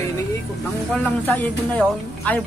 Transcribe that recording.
Ang kwan lang sa ibon na yon ay.